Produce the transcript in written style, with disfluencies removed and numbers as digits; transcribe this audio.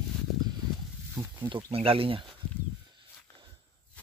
Untuk menggalinya.